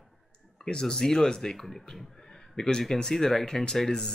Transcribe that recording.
Okay, so 0 is the equilibrium, because you can see the right hand side is